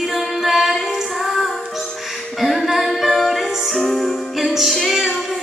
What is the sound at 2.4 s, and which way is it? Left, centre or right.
Music, centre.